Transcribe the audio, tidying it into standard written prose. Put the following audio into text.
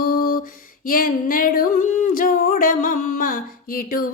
ఎన్నడుం జూడమమ్మ ఇటు.